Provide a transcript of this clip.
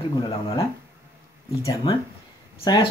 गुलो लाउनु होला इक्जाममा। साया।